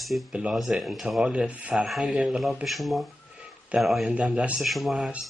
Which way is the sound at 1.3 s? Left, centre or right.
Right.